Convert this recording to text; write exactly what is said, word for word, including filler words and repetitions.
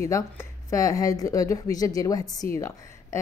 فهاد هادو حويجات ديال واحد السيدة.